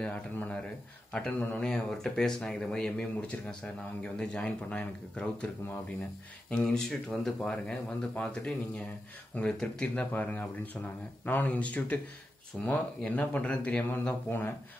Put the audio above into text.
Attend பண்ணார். Attend பண்ணோடனே அவர்கிட்ட பேசினேன், இதை மாதிரி எம்ஏ முடிச்சிருக்கேன் சார், நான் இங்கே வந்து ஜாயின் பண்ணால் எனக்கு க்ரௌத் இருக்குமா அப்படின்னு. நீங்கள் இன்ஸ்டியூட் வந்து பாருங்கள், வந்து பார்த்துட்டு நீங்கள் உங்களுக்கு திருப்தி இருந்தால் பாருங்கள் அப்படின்னு சொன்னாங்க. நானும் இன்ஸ்டியூட்டு சும்மா என்ன பண்ணுறதுன்னு தெரியாமல் தான் போனேன்.